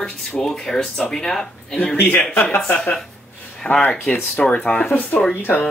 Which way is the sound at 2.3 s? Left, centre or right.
Left.